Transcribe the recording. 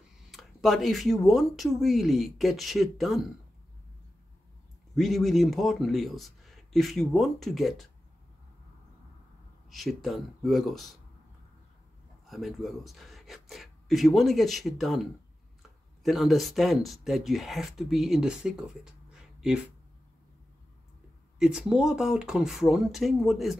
But if you want to really get shit done, really, really important, Leos, if you want to get shit done, Virgos, I meant Virgos, if you want to get shit done, then understand that you have to be in the thick of it. If it's more about confronting what is